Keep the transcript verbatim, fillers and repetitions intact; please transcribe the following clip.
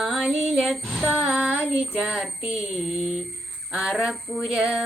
ആലിലത്താലി ചാർത്തി അറപ്പുര.